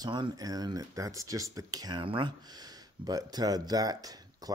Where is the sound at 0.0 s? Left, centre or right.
Centre.